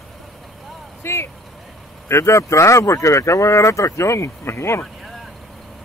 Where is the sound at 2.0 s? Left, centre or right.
Left.